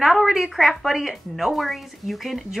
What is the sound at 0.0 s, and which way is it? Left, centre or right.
Speech, centre.